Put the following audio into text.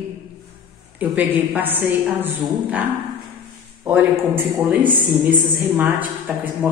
Eu peguei, passei azul, tá? Olha como ficou lá em cima, esses remates que tá.